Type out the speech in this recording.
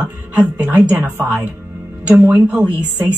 Have been identified. Des Moines police say.